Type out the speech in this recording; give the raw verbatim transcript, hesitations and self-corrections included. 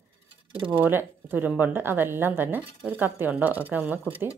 ഇതുപോലെ തുരുമ്പുണ്ട്, അതെല്ലാം തന്നെ ഒരു കത്തിയുണ്ടോ ഒക്കെ ഒന്ന് കുത്തി.